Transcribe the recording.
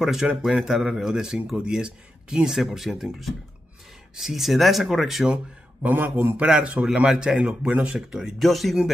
Correcciones pueden estar alrededor de 5, 10, 15% inclusive. Si se da esa corrección, vamos a comprar sobre la marcha en los buenos sectores. Yo sigo invirtiendo.